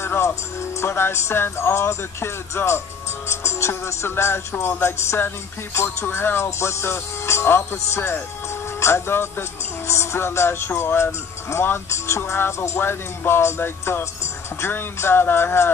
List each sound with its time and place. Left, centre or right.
0.0 s speech: left